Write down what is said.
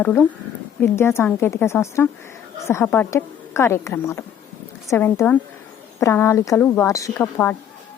వనరులు, విద్యా సాంకేతిక శాస్త్ర సహపాఠ్య కార్యక్రమాలు. సెవెంత్ వన్, ప్రణాళికలు, వార్షిక.